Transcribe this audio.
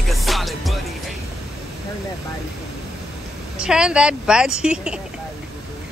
Turn that body for me. Turn that body. Turn that body.